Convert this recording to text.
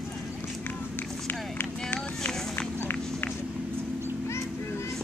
All right, now let's hear.